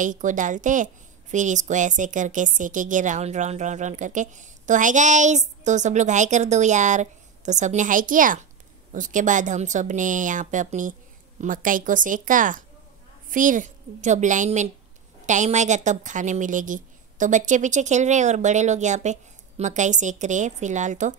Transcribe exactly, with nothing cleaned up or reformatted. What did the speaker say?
को डालते, फिर इसको ऐसे करके सेकेंगे round round round round करके। तो हाय गाइस, तो सब लोग हाय कर दो यार। तो सबने हाय किया। उसके बाद हम सब ने यहाँ पे अपनी मकाई को सेका। फिर जब लाइन में टाइम आएगा तब खाने मिलेगी। तो बच्चे पीछे खेल रहे हैं और बड़े लोग यहाँ पे मकाई सेक रहे हैं फिलहाल तो।